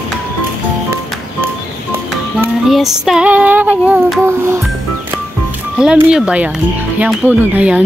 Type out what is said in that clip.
Layas tayo. Alam niyo ba yan? Yung puno na yan.